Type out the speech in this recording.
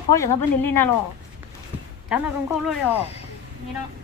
Thôi giờ nó bên đi na lo. Cháu nó không có luôn rồi.